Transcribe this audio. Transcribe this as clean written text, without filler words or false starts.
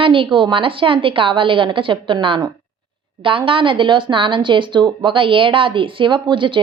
నీకు మనశ్శాంతి కావాలి గనుక చెప్తున్నాను. గంగానదిలో స్నానం చేస్తూ ఒక ఏడాది శివ పూజ.